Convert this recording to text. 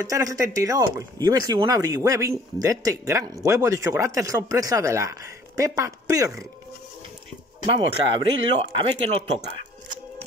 72 y voy a un abri hueving de este gran huevo de chocolate sorpresa de la Peppa Pig. Vamos a abrirlo a ver qué nos toca.